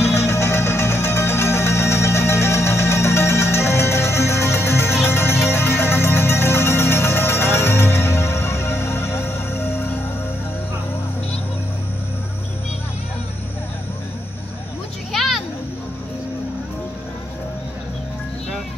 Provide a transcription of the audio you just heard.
Moet je gaan?